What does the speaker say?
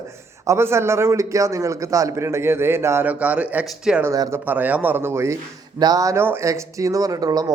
അപ്പോൾ സെല്ലറെ വിളിക്കുക നിങ്ങൾക്ക് താല്പര്യം ഉണ്ടെങ്കിൽ. അതേ nano car XT ആണ്, നേരത്തെ പറയാൻ മറന്നുപോയി. നാനോ XT എന്ന് പറഞ്ഞിട്ടുള്ള.